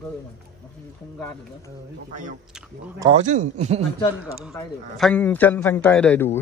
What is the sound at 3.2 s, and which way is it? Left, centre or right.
Speech, right.